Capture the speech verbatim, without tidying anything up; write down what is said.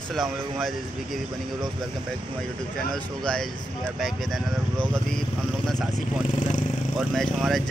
अस्सलाम वालेकुम, hi, this is B K B Bunny Vlogs, welcome back to my YouTube channel. So guys, we are back with another vlog. अभी हम लोग ना सांसी पहुंच चुके हैं और मैच हमारा।